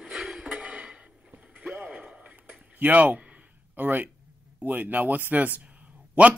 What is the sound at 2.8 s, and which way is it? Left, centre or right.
Speech, right.